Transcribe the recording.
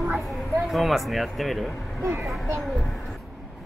トーマスのやってみる？うん、やってみる。